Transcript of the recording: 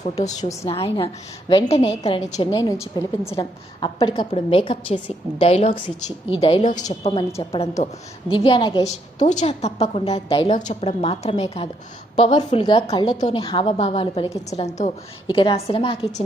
Photos చూసిన ఆయన వెంటనే తనని చెన్నై నుంచి పిలిపించడం, అప్పటికప్పుడు మేకప్ చేసి డైలాగ్స్ ఇచ్చి ఈ డైలాగ్స్ చెప్పమని చెప్పడంతో దివ్యా నగేష్ తూచా తప్పకుండా డైలాగ్ చెప్పడం మాత్రమే కాదు, పవర్ఫుల్గా కళ్ళతోనే హావభావాలు పలికించడంతో ఇక నా సినిమాకి.